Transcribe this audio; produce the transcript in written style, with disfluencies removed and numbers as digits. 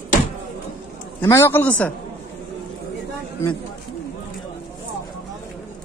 Nima yoqilg'isi?